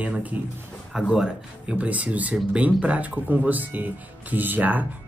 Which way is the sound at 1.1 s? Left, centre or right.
Centre.